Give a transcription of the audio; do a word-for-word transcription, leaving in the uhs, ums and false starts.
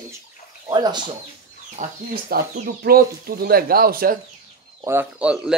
Olha só, aqui está tudo pronto, tudo legal, certo? Olha, olha.